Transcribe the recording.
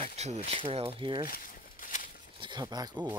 Back to the trail here. Let's cut back. Ooh,